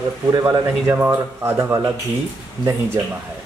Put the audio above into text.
पूरे वाला नहीं जमा और आधा वाला भी नहीं जमा है।